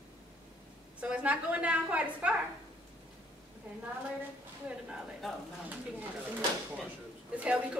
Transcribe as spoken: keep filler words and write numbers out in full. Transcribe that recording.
So it's not going down quite as far. Okay, annihilator. Where the annihilator? Oh, no. It's healthy.